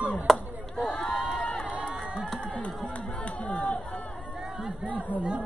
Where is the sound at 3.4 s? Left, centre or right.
Left.